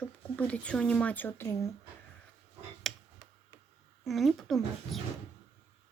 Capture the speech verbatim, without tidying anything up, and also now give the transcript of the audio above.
Щоб купити цю анімацію отриму. Мені подобається.